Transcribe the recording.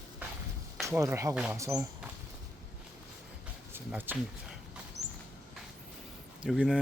투어를 하고 와서 이제 마칩니다. 여기는.